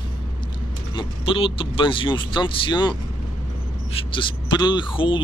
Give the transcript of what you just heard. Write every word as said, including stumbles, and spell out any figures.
На първата бензиностанция ще спра да ходя.